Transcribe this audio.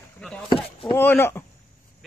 โอ้ยเนาะ